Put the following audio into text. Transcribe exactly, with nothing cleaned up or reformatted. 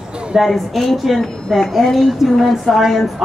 That is ancient than any human science.